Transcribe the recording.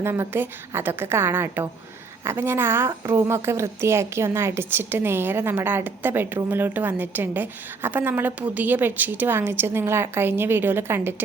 നമുക്ക് അതൊക്കെ കാണാം കേട്ടോ. അപ്പം ഞാൻ ആ റൂമൊക്കെ വൃത്തിയാക്കി ഒന്ന് അടിച്ചിട്ട് നേരെ നമ്മുടെ അടുത്ത ബെഡ്റൂമിലോട്ട് വന്നിട്ടുണ്ട്. അപ്പം നമ്മൾ പുതിയ ബെഡ്ഷീറ്റ് വാങ്ങിച്ചത് നിങ്ങൾ കഴിഞ്ഞ വീഡിയോയിൽ കണ്ടിട്ട്.